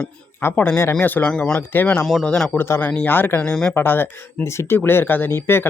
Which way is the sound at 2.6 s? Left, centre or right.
Left.